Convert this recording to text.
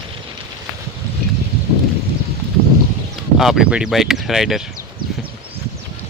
આ આપણી પડી બાઇક રાઈડર.